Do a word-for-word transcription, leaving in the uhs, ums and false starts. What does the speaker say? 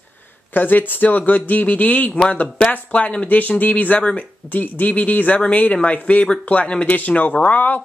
'Cause it's still a good D V D, one of the best Platinum Edition D V Ds ever, D V Ds ever made, and my favorite Platinum Edition overall.